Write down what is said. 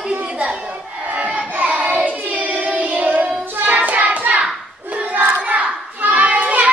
You do that though. Birthday to you, cha cha cha, ooh la la.